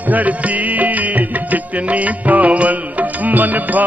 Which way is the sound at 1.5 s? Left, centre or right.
Right.